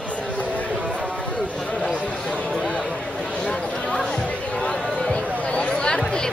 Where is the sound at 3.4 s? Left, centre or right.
Left.